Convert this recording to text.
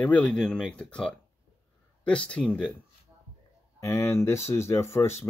They really didn't make the cut. This team did. And this is their first